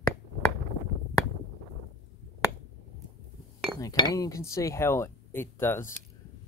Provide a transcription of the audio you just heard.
Okay, you can see how it does.